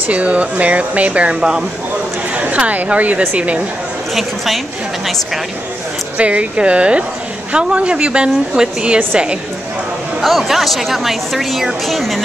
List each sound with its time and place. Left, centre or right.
0.1 s a woman's voice: right
4.1 s speech: centre
6.1 s a woman's voice: right
10.2 s speech: centre